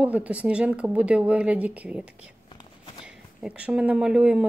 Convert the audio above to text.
То сніжинка буде у вигляді квітки. Якщо ми намалюємо